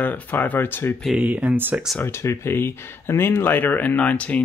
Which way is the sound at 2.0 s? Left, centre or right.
Left.